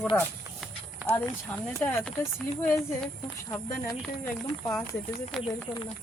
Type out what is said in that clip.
আর এই সামনেটা এতটা স্লিপ হয়েছে, খুব সাবধানে আমি তো একদম পা চেপে চেপে বের করলাম।